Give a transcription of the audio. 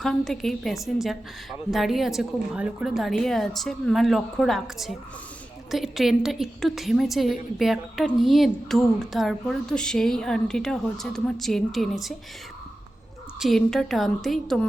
ওখান থেকেই প্যাসেঞ্জার দাঁড়িয়ে আছে, খুব ভালো করে দাঁড়িয়ে আছে, মানে লক্ষ্য রাখছে। তো ট্রেনটা একটু থেমেছে, ব্যাগটা নিয়ে দৌড়। তারপরে তো সেই আন্টিটা হচ্ছে তোমার চেন টেনেছে, চেনটা টানতেই।